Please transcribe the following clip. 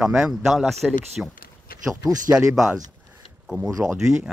Quand même dans la sélection, surtout s'il y a les bases. Comme aujourd'hui,